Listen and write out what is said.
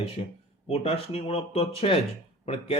છે. પોટાશની ઉણપ તો છે જ, પણ.